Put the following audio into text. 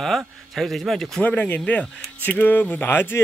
자유도 되지만 이제 궁합이라는 게 있는데요. 지금 마즈의